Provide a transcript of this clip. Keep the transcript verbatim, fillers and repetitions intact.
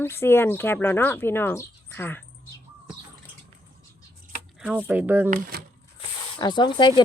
เซียนแคบแล้วเนาะพี่น้องค่ะ เฮาไปเบิง อ่าสงสัยจะ